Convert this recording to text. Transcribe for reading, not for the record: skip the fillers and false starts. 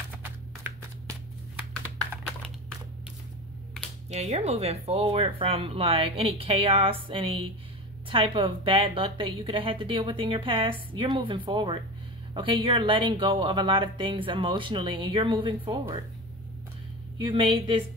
Yeah, you're moving forward from like any chaos, any type of bad luck that you could have had to deal with in your past. You're moving forward. Okay, you're letting go of a lot of things emotionally and you're moving forward. You've made this